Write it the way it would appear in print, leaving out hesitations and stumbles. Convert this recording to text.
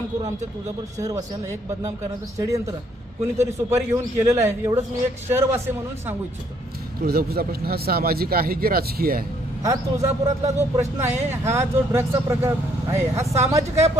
करून आमच्या तुळजापूर शहरवासियांना एक बदनाम करण्याचं षडयंत्र कोणीतरी सुपारी घेऊन केलेलं आहे, एवढंच मी एक शहरवासी म्हणून सांगू इच्छितो. तुळजापूरचा प्रश्न हा सामाजिक आहे की राजकीय आहे? हा तुळजापुरातला जो प्रश्न आहे, हा जो ड्रग्सचा प्रकार आहे, हा सामाजिक आहे.